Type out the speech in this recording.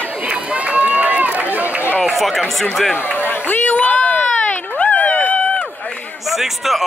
Oh fuck, I'm zoomed in. We won! Woo! 6-0.